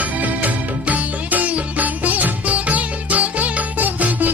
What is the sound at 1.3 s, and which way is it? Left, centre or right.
Music, right.